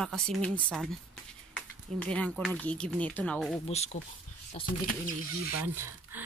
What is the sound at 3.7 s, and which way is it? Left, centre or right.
Speech, centre.